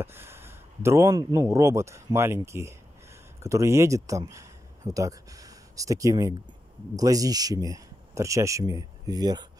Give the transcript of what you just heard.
Дрон, ну, робот маленький, который едет там вот так, с такими глазищами, торчащими вверх.